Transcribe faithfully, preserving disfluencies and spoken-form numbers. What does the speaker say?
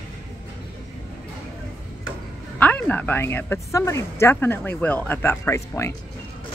I'm not buying it, but somebody definitely will at that price point.